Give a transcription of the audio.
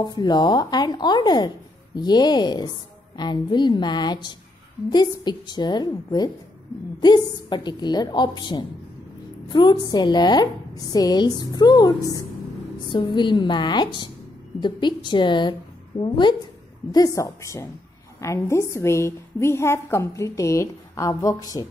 Of law and order. Yes, and we'll match this picture with this particular option. Fruit seller sells fruits. So we'll match the picture with this option. And this way we have completed our worksheet.